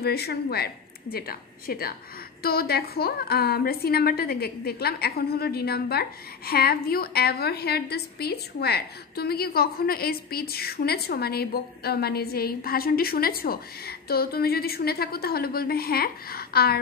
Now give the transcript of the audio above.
Liberation war যেটা সেটা। তো দেখো, আমরা সি নাম্বারটা দেখলাম, এখন হলো D number. Have you ever heard the speech where? তুমি কি কখনো এই স্পিচ শুনেছো, মানে যে এই ভাষণটি শুনেছো? তো তুমি যদি শুনে থাকো তাহলে বলবে হ্যাঁ। আর